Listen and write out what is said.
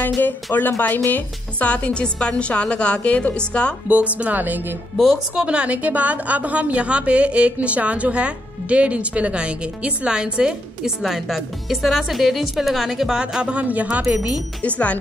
और लंबाई में 7 इंच पर निशान लगा के तो इसका बॉक्स बना लेंगे। बॉक्स को बनाने के बाद अब हम यहाँ पे एक निशान जो है 1.5 इंच पे लगाएंगे, इस लाइन से इस लाइन तक। इस तरह से 1.5 इंच पे लगाने के बाद अब हम यहाँ पे भी इस लाइन।